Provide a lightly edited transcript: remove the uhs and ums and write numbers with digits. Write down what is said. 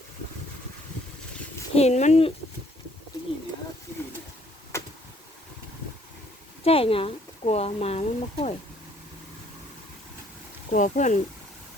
หินมัน ที่นี่เนี่ย ที่นี่เนี่ย ใจ้นะ กั๋วหมามันมาค่อย กั๋วเพื่อน